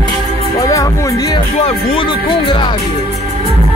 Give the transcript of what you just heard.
Olha a harmonia do agudo com o grave.